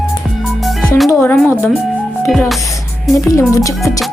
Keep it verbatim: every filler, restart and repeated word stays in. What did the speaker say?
Şunu doğramadım. Biraz ne bileyim vıcık vıcık.